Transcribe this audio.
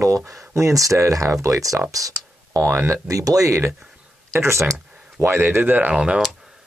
We instead have blade stops on the blade. Interesting. Why they did that, I don't know.